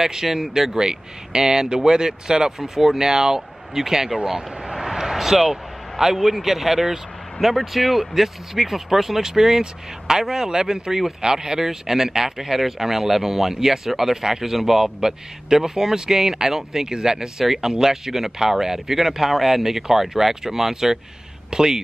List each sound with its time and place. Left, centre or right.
0.0 s speech: centre
4.2 s speech: right
4.7 s a sound: centre
6.1 s speech: centre
7.3 s speech: centre
21.5 s speech: right